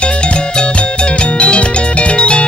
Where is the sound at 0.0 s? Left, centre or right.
Left.